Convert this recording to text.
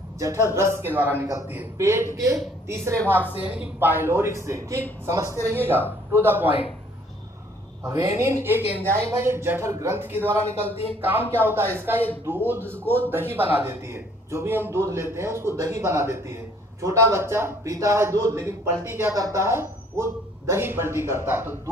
जठर रस के द्वारा निकलती है, पेट के तीसरे भाग से, यानी कि पाइलोरिक से। ठीक, समझते रहिएगा, to the point. Rennin एक एंजाइम है जो जठर ग्रंथ के द्वारा निकलती है। काम क्या होता है इसका? ये दूध को दही बना देती है। जो भी हम दूध लेते हैं उसको दही बना देती है। छोटा बच्चा पीता है दूध, लेकिन पलटी क्या करता है? वो दही पलटी करता है। तो।